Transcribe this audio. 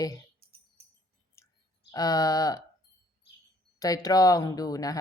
ไตร่ตรองดูนะคะ